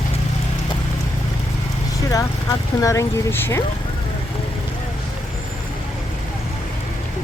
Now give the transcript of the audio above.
Şura Akpınar'ın girişi.